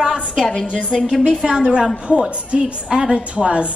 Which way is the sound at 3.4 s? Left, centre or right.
Right.